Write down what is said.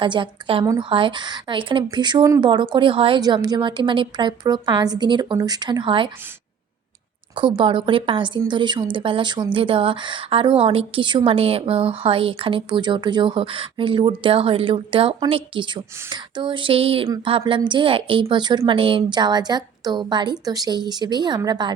যাক কেমন হয়। এখানে ভীষণ বড় করে হয় জমজমাটি, মানে প্রায় পুরো 5 দিনের অনুষ্ঠান হয়। খুব বড় করে 5 দিন ধরে সন্ধেবেলা সন্ধে দেওয়া, আরও অনেক কিছু মানে হয় এখানে, পুজো টুজো মানে লুট দেওয়া, হরিলুট দেওয়া, অনেক কিছু। তো সেই ভাবলাম যে এই বছর মানে যাওয়া যাক তো বাড়ি, তো সেই হিসেবেই আমরা বাড়ি।